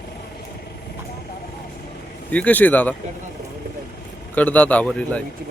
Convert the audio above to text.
ही कशी आहे दादा? कडदात आवरीला आहे.